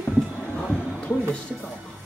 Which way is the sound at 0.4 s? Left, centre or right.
Left.